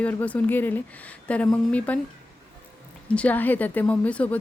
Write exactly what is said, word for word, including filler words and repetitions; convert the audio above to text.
बसून गेलेले. तर मग मी पण जे आहे तर ते मम्मीसोबत.